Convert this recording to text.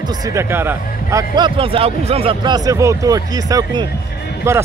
Torcida, cara. Há 4 anos, alguns anos atrás, você voltou aqui, saiu com o coração.